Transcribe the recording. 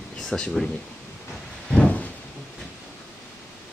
久しぶりに。